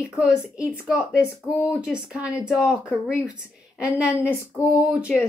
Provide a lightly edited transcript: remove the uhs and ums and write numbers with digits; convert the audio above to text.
Because it's got this gorgeous kind of darker root and then this gorgeous